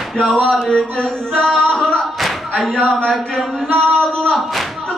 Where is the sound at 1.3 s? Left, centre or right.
Left.